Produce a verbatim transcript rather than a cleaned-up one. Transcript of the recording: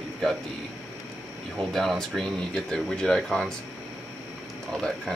You've got the, you hold down on screen and you get the widget icons, all that kind